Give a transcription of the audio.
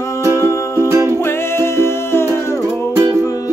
Somewhere over.